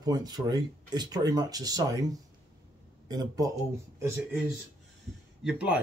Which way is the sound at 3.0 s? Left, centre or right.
Centre.